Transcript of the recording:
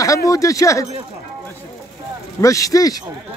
حمود شاهد ما شتيش.